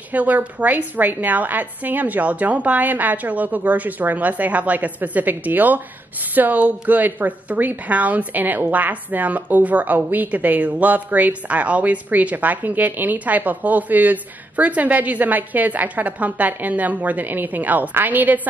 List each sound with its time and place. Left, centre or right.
0.1 s a woman's voice: right